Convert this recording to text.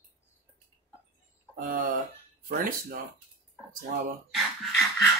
Furnace? No. It's lava.